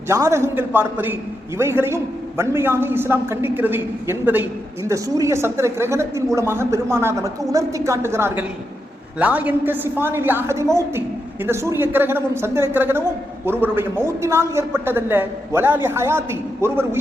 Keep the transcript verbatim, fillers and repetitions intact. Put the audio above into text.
ஜாதகங்கள் பார்ப்பது, இவைகளையும் வன்மையாக இஸ்லாம் கண்டிக்கிறது என்பதை இந்த சூரிய சந்திர கிரகணத்தின் மூலமாக பெருமானார் நமக்கு உணர்த்தி காட்டுகிறார்கள். லா யன்கசிஃபானி லி அஹதி மௌத்தி, இந்த சூரிய கிரகணமும் சந்திர கிரகணமும் ஒருவருடைய மௌத்தினால் ஏற்பட்டதல்ல. வலாலி ஹயாத்தி, ஒருவர்.